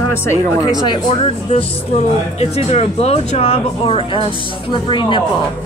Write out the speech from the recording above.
How to say? Okay, so I ordered this little, it's either a blow job or a slippery nipple.